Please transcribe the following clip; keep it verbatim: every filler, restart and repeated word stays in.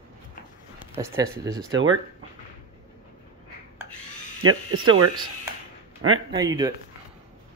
Let's test it. Does it still work? Yep, it still works. All right, now you do it.